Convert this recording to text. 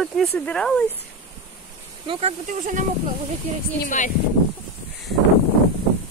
Тут не собиралась. Ну, как бы ты уже намокла, уже терять. Снимай.